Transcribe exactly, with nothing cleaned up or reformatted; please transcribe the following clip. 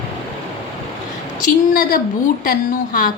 ಚಿನ್ನದ ಬೂಟನ್ನು ಹಾಕಿ.